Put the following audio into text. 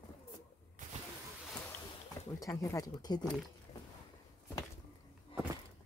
울창 해가지고 개들이.